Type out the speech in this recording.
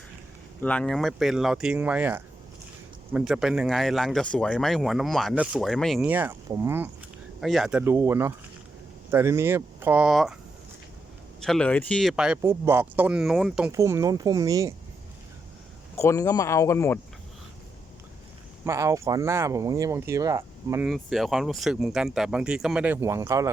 รังยังไม่เป็นเราทิ้งไว้อ่ะ มันจะเป็นยังไงรังจะสวยไหมหัวน้ำหวานจะสวยไหมอย่างเงี้ย ผมก็อยากจะดูเนาะ แต่ทีนี้พอ เฉลยที่ไปปุ๊บบอกต้นนู้นตรงพุ่มนู้นพุ่มนี้ คนก็มาเอากันหมด มาเอาก่อนหน้าผมอย่างงี้บางทีก็มันเสียความรู้สึกเหมือนกันแต่บางทีก็ไม่ได้ห่วงเขาหรอก